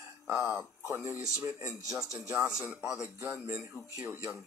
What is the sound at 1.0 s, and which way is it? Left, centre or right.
Speech, left.